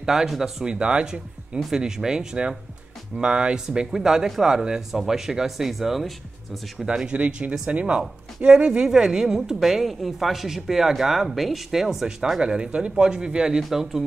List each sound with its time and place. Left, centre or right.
0.0 s a woman's voice: centre
0.7 s a woman's voice: centre
6.9 s a woman's voice: centre